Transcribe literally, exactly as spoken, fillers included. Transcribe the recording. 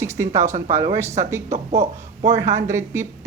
sixteen thousand followers. Sa TikTok po, four hundred fifty.